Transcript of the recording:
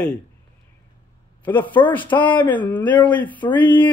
For the first time in nearly 3